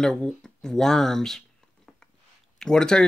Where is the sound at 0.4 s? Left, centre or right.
Centre.